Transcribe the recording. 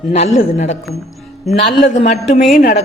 நல்லது நடக்கும், நல்லது மட்டுமே நடக்கும்.